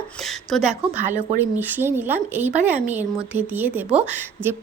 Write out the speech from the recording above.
তো দেখো ভালো করে মিশিয়ে নিলাম। এইবারে আমি এর মধ্যে দিয়ে দেব যে